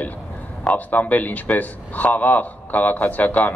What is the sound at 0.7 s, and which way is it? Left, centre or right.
Speech, left.